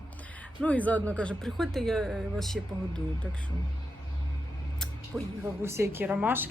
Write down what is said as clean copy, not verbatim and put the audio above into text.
Ну і заодно каже: "Приходьте, я вас ще погодую". Так що поїхав. Бабусі, які ромашки.